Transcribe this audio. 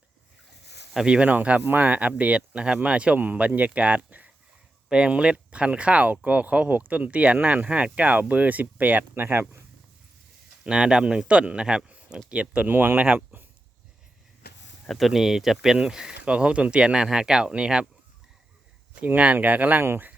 พี่พี่น้องครับมาอัปเดตนะครับ มาชมบรรยากาศ แปลงเมล็ดพันธุ์ข้าวกข6ต้นเตี้ยน่าน59เบอร์18นะครับ นาดำหนึ่งต้นนะครับสังเกตต้นม่วงนะครับ ถ้าตัวนี้จะเป็นกข6ต้นเตี้ยน่าน59นี่ครับ ทีมงานก็กำลัง